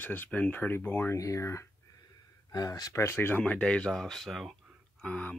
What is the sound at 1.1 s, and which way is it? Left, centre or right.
Speech, left.